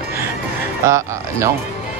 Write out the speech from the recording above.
No.